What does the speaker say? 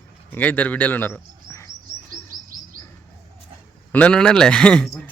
ఇంకా ఇద్దరు బిడ్డలు ఉన్నారు. ఉండను ఉండనులే.